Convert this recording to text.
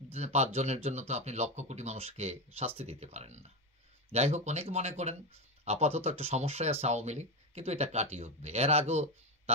পাঁচজনের জন্য তো আপনি লক্ষ কোটি মানুষকে শাস্তি দিতে পারেন না। যাই হোক, অনেকে মনে করেন আপাতত একটা সমস্যায় আছে আওয়ামী লীগ, কিন্তু এটা কাটিয়ে উঠবে। এর আগেও।